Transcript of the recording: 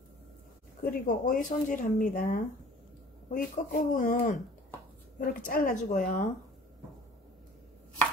그리고 오이 손질합니다. 오이 끝부분은 이렇게 잘라주고요.